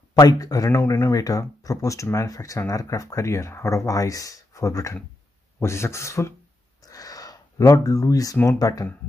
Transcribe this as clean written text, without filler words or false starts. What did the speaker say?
Pyke, a renowned innovator, proposed to manufacture an aircraft carrier out of ice for Britain. Was he successful? Lord Louis Mountbatten,